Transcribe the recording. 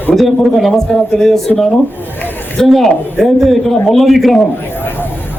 హృదయపూర్వక నమస్కారాలు తెలియజేస్తున్నాను. నిజంగా ఏదైతే ఇక్కడ మొల్ల విగ్రహం.